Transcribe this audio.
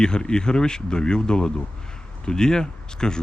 Ігор Ігорович довів до ладу. Тоді я скажу.